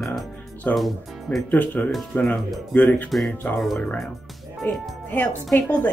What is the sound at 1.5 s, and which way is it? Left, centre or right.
Speech, left.